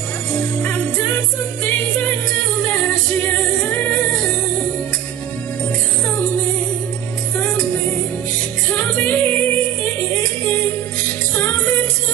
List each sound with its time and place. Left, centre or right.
0.3 s music: centre
3.7 s music: left
8.7 s music: left
11.3 s music: centre